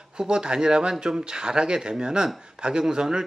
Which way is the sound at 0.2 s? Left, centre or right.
Right.